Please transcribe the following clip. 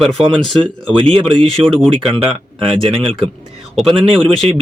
Performance വലിയ പ്രതീക്ഷയോടുകൂടി കണ്ട ജനങ്ങൾക്കും ഒപ്പം തന്നെ ഒരുപക്ഷെ.